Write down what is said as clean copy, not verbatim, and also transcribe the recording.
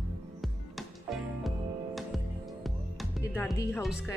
ये दादी हाउस का।